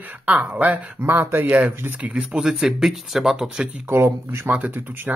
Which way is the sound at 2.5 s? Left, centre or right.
Centre.